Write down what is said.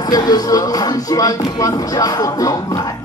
Le genou une fois, une fois, touche à côté.